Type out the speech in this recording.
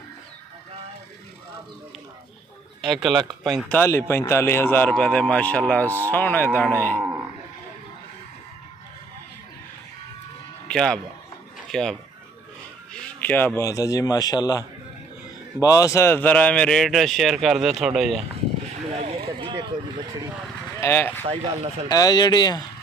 1,45,000 روپے دے ماشاءاللہ سوہنے دانے۔ کیا بات، کیا بات، کیا بات ہے جی، ماشاءاللہ۔ باس، ذرا ایویں ریٹ شیئر کر دے تھوڑا جیہا۔ بسم اللہ، ایہہ ڈھگی دیکھو جی، وچھڑی۔ ساہیوال نسل۔ ایہہ جیہڑی ہے؟